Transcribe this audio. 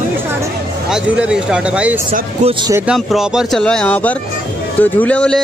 आज झूले भी स्टार्ट है भाई, सब कुछ एकदम प्रॉपर चल रहा है यहाँ पर। तो झूले वूले।